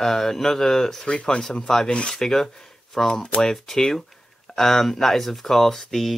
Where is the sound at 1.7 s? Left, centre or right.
Left.